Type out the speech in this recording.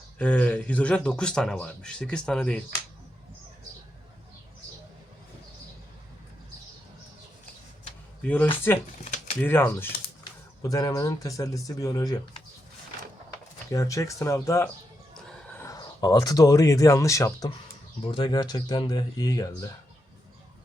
Hidrojen 9 tane varmış. 8 tane değil. Biyolojisi bir yanlış. Bu denemenin tesellisi biyoloji. Gerçek sınavda 6 doğru 7 yanlış yaptım. Burada gerçekten de iyi geldi.